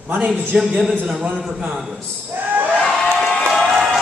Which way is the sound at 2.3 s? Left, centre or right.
Right.